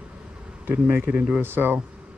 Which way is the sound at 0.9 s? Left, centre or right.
Right.